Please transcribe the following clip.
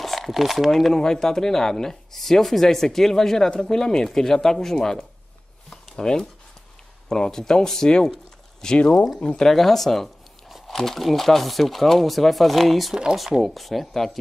Porque o seu ainda não vai estar treinado, né? Se eu fizer isso aqui, ele vai girar tranquilamente, porque ele já está acostumado. Tá vendo? Pronto. Então o seu girou, entrega a ração. No caso do seu cão, você vai fazer isso aos poucos, né? Tá aqui.